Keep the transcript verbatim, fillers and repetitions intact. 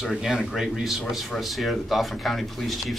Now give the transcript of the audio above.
Are again a great resource for us here. The Dauphin County Police Chief.